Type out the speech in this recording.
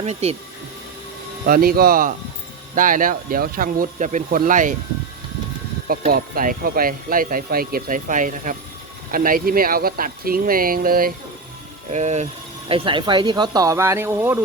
ไม่ติด ตอนนี้ก็ได้แล้ว เดี๋ยวช่างวุฒิจะเป็นคนไล่ ประกอบใส่เข้าไปไล่สายไฟเก็บสายไฟนะครับ อันไหนที่ไม่เอาก็ตัดทิ้งแมงเลย เออไอสายไฟที่เขาต่อมานี่โอ้โหดู